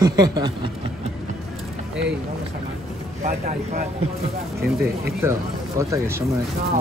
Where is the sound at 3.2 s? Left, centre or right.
Centre.